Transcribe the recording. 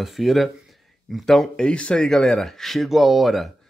Feira. Então é isso aí, galera. Chegou a hora.